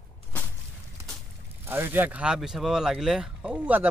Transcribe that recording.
আৰু এতিয়া ঘাঁহ বিচাৰিব লাগিলে সৌৱা।